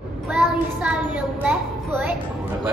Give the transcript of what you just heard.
Well, you start on your left foot. All right,